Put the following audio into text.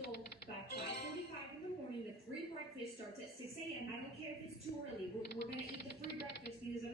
By 5:45 in the morning, the free breakfast starts at 6 a.m. I don't care if it's too early. We're going to eat the free breakfast because I